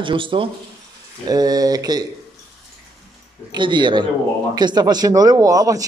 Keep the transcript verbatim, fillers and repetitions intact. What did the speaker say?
Giusto? Eh, che, che dire? Le uova. Che sta facendo le uova.